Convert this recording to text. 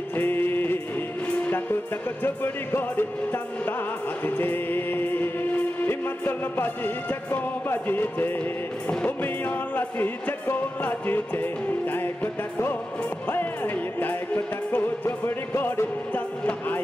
দেখো দেখো ঝুপড়ি ঘরে চান্দা হাসিছে, মাতল বাজিছে গো বাজিছে, ও মিয়া লাচিছে গো লাচিছে। দেখো দেখো দেখো দেখো ঝুপড়ি ঘরে চান্দা।